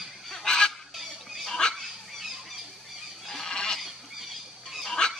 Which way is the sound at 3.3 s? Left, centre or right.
Centre.